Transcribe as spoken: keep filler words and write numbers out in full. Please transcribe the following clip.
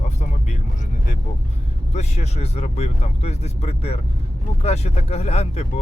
Автомобіль, може, не дай Бог. Хтось ще щось зробив, там, хтось десь притер. Ну, краще так гляньте, бо.